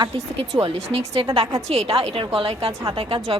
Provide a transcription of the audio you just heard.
38 থেকে 44। নেক্সট এটা দেখাচ্ছি, এটার গলায় কাজ, হাতায় কাজ।